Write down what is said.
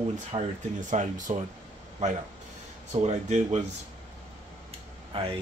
Entire thing inside, you saw it light up. So what I did was I